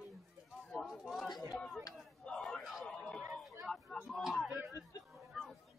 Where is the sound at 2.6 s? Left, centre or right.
Centre.